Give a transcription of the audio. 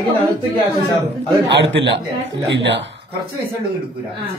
അടുത്തില്ല, ഇല്ല. കുറച്ച് പൈസ ഉണ്ടെങ്കിൽ എടുക്കൂല.